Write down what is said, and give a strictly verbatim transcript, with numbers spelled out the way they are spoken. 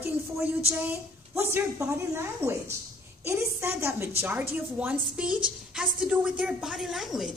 For you, Jane, was your body language. It is said that majority of one's speech has to do with their body language.